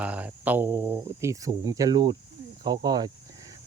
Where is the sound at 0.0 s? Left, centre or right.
Centre.